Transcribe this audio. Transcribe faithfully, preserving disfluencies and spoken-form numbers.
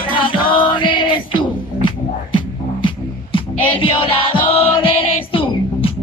Violador eres tú. El violador eres tú.